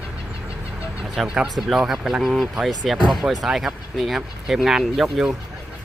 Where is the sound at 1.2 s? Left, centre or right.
Centre.